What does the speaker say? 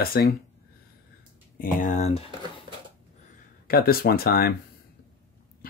And got this one time.